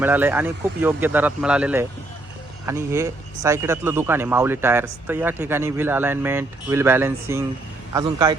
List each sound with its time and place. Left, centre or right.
0.0 s speech: centre